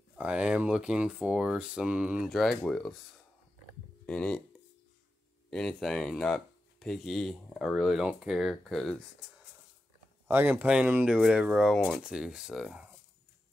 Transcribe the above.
I am looking for some drag wheels. Anything, not picky. I really don't care because I can paint them, do whatever I want to. So.